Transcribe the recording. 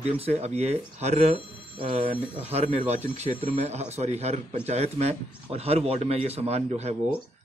माध्यम से अब ये हर निर्वाचन क्षेत्र में, सॉरी, हर पंचायत में और हर वार्ड में ये सामान जो है वो।